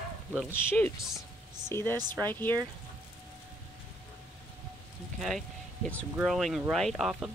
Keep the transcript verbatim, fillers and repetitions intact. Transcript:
Little shoots. See this right here? Okay, it's growing right off of